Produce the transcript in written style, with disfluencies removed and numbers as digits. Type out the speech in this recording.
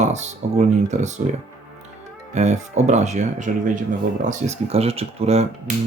Was ogólnie interesuje. W obrazie, jeżeli wejdziemy w obraz, jest kilka rzeczy, które